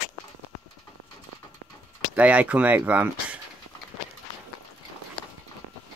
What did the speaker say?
They come out, Vamps.